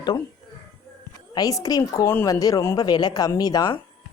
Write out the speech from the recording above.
Ice cream cone வந்து ரொம்ப விலை கம்மி தான்.